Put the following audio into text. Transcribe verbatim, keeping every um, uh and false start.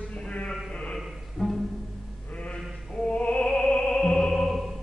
Siete e già.